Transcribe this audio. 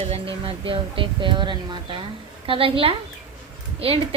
ఈ మధ్య ఒకటే ఫేవర్ అనమాట కదా. అఖిల ఏంటి?